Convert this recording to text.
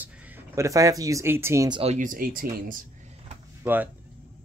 But if I have to use 18s, I'll use 18s. But